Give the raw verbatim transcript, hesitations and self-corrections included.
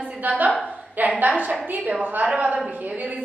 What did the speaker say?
സിദ്ധാന്തം, രണ്ടാം ശക്തി, വ്യവഹാരവാദം, ബിഹേവിയറിസം.